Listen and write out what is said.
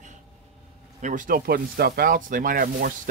They were still putting stuff out, so they might have more stuff.